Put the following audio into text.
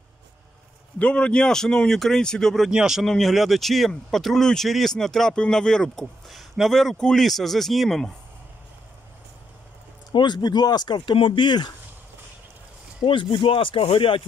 Доброго дня, шановні українці, доброго дня, шановні глядачі. Патрулюючи ліс, натрапив на вирубку. На вирубку ліса, зазнімемо. Ось, будь ласка, автомобіль. Ось, будь ласка, горять.